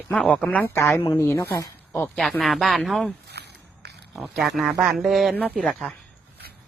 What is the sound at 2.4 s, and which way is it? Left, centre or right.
Speech, centre.